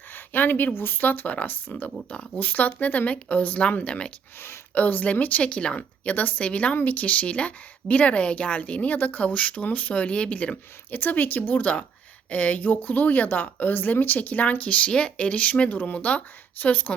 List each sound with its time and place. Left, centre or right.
0.1 s speech: left
2.0 s speech: left
2.4 s speech: left
3.6 s speech: left
4.7 s speech: left
5.4 s speech: left
6.1 s speech: left
6.4 s speech: left
10.9 s speech: left
14.2 s speech: left
15.7 s speech: left